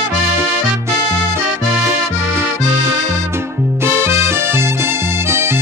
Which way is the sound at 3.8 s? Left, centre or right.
Right.